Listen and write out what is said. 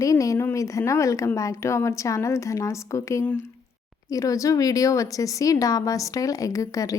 నేను మీ Dhana. Welcome back to our channel Dhana's cooking. ఈరోజు video వచ్చేసి డాబా style egg curry.